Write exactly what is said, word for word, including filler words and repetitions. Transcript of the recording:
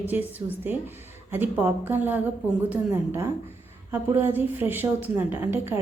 చేసి చూస్తే అది పాప్కార్న్ లాగా పొంగుతుందంట. అప్పుడు అది ఫ్రెష్ అవుతుందంట. అంటే.